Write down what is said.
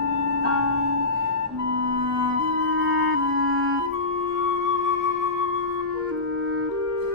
(no speech)